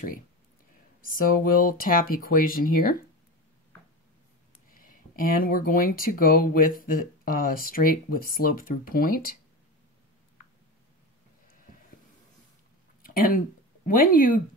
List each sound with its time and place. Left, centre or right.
1.0 s speech: left
4.7 s speech: left
13.0 s a sound: left
13.8 s speech: left